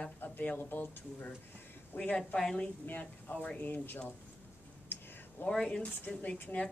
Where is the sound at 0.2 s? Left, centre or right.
Left.